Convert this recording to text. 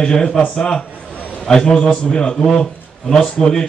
Planejamento, passar às mãos do nosso governador, o nosso colete.